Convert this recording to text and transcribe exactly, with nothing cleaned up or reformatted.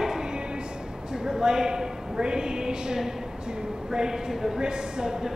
To use to relate radiation to, to the risks of